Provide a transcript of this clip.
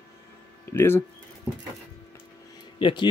Beleza? E aqui